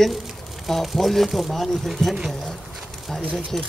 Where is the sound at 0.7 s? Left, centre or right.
Centre.